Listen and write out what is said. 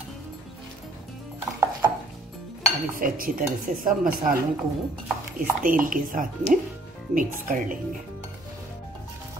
अब इसे अच्छी तरह से सब मसालों को इस तेल के साथ में मिक्स कर लेंगे।